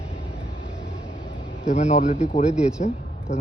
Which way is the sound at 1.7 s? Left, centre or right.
Left.